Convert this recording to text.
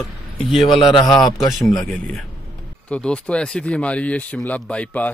ये वाला रहा आपका शिमला के लिए। तो दोस्तों ऐसी थी हमारी ये शिमला बाईपास।